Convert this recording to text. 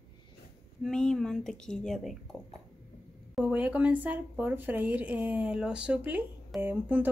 Mi mantequilla de coco. Pues voy a comenzar por freír los supli, un punto.